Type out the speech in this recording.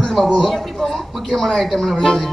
போகும்? எப்படி போகும்? முக்கியமான ஐட்டம்ல வெளியே.